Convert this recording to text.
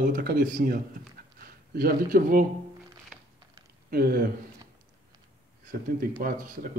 Outra cabecinha. Já vi que eu vou... 74, será que eu